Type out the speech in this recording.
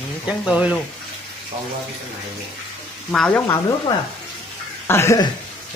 Trắng tươi luôn. Con qua cái này màu giống màu nước quá à.